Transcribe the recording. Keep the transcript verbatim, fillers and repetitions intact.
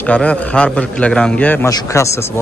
Tashqari har bir kilogrammga mana shu kassasi bor.